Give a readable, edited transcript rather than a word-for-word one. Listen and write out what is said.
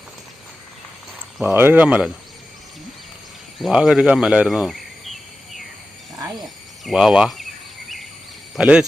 വാ കഴുകാൻ മേലാഞ്ഞോ? വാ കഴുകാൻ മേലായിരുന്നോ? ചായ. വാ വാ പല.